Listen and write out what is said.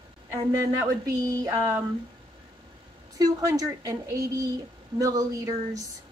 And then that would be 280 milliliters.